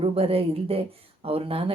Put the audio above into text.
ಗುರುಬರೆ ಇಲ್ಲದೆ ಅವ್ರು.